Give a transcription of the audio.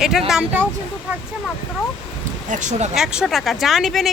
এটার দামটাও কিন্তু থাকছে মাত্র 100 টাকা। 100 টাকা। যা নেবেন।